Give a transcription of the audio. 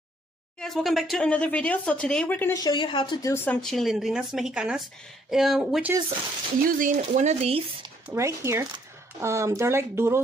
Guys, welcome back to another video. So today we're going to show you how to do some Chilindrinas Mexicanas, which is using one of these right here. They're like doodle